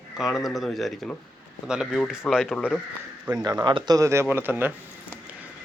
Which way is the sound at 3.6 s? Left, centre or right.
Right.